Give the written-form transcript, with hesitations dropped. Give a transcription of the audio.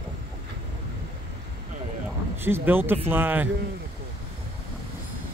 Oh, yeah. She's built to fly. Beautiful.